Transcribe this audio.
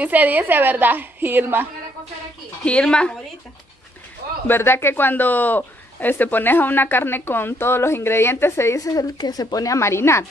Se dice, ¿verdad, Gilma? Gilma, ¿verdad que cuando pones a una carne con todos los ingredientes se dice el que se pone a marinar?